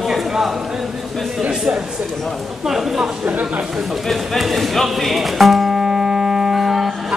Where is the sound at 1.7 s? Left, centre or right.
Right.